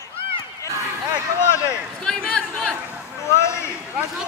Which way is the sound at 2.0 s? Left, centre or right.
Centre.